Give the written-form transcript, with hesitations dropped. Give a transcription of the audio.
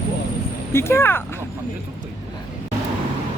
비켜! 반대쪽도 이쁘다.